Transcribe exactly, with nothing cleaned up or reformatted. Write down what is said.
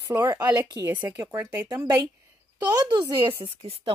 Flor, olha aqui, esse aqui eu cortei também. Todos esses que estão